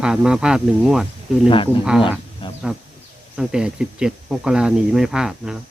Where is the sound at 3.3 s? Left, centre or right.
Centre.